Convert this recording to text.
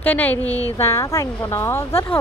Cây này thì giá thành của nó rất hợp.